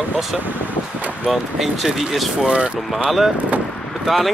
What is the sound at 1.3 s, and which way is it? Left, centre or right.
Speech, centre.